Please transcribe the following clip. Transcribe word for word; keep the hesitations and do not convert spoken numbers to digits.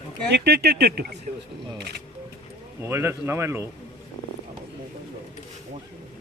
একটু একটু একটু একটু মোবাইলটা নামাইলো।